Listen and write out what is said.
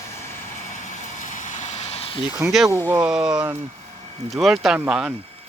이 금계국은 6월달만